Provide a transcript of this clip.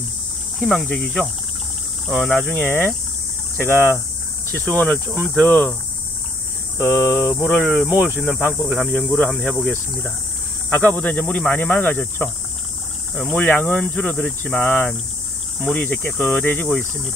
희망적이죠. 나중에 제가 취수원을 좀 더 물을 모을 수 있는 방법을 한번 연구를 한번 해보겠습니다. 아까보다 이제 물이 많이 맑아졌죠. 물량은 줄어들었지만 물이 이제 깨끗해지고 있습니다.